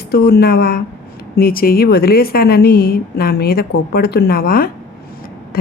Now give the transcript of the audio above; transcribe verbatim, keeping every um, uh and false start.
ఉన్నావా? నీ చెయ్యి వదిలేశానని నా మీద కోప్పడుతున్నావా?